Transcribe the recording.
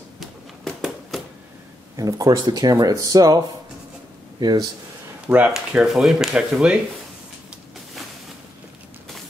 And of course the camera itself is wrapped carefully and protectively.